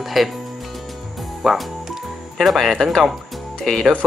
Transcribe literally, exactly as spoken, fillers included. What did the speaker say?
Thêm. Wow. Nếu lá bài này tấn công thì đối phương.